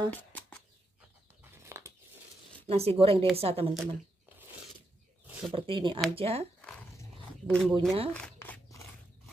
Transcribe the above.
Nasi goreng desa teman-teman. Seperti ini aja bumbunya.